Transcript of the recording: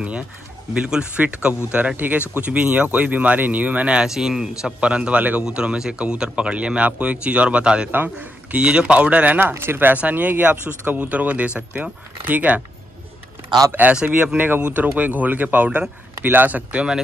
नहीं है, बिल्कुल फिट कबूतर है, ठीक है। इसे कुछ भी नहीं है, कोई बीमारी नहीं हुई। मैंने ऐसी इन सब परंत वाले कबूतरों में से एक कबूतर पकड़ लिया। मैं आपको एक चीज़ और बता देता हूँ कि ये जो पाउडर है ना, सिर्फ ऐसा नहीं है कि आप सुस्त कबूतरों को दे सकते हो, ठीक है। आप ऐसे भी अपने कबूतरों को एक घोल के पाउडर पिला सकते हो। मैंने